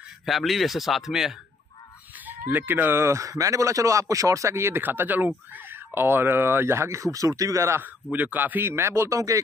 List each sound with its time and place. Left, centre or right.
0.2 s speech: centre
2.2 s speech: right
3.1 s speech: right
7.8 s speech: right